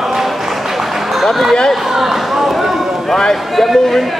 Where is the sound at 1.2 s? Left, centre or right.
Centre.